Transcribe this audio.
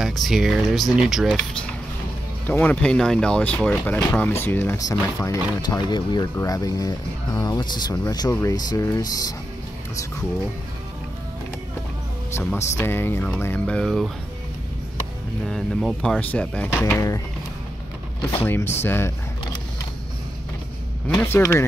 Here, there's the new Drift. Don't want to pay $9 for it, but I promise you the next time I find it in a Target, we are grabbing it. What's this one? Retro Racers. That's cool. It's a Mustang and a Lambo. And then the Mopar set back there. The Flame set. I wonder if they're ever going to